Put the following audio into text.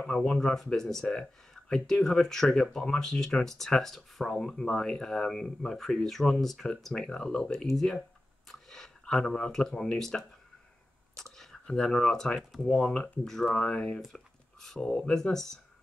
My OneDrive for Business here. I do have a trigger, but I'm actually just going to test from my previous runs to make that a little bit easier. And I'm going to click on New Step. And then I'm going to type OneDrive for Business.